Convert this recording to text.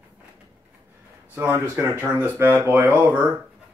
So I'm just going to turn this bad boy over.